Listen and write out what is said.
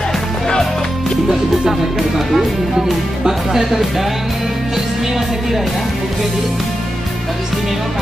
Kita sebutkan satu persatu. Tapi saya dan teristimewa saya kira ya, Bung Fedi, teristimewa.